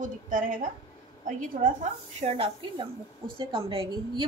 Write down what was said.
वो दिखता रहेगा और ये थोड़ा सा शर्ट आपकी उससे कम रहेगी। ये।